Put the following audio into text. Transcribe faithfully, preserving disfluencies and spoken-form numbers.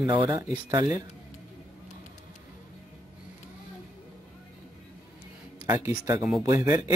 Ahora installer. Aquí está, como puedes ver.